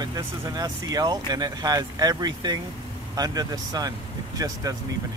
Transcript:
This is an SEL and it has everything under the sun. It just doesn't even